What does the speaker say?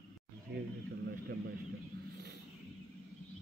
धीरे धीरे चल रहा है, step by step.